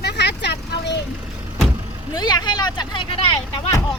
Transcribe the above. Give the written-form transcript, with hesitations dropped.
นะคะ จัดเอาเอง หรืออยากให้เราจัดให้ก็ได้ แต่ว่าออก